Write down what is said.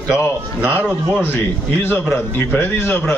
Kao narod Božji, izabran i predizabran.